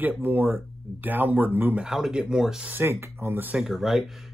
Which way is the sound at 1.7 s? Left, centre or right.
Centre.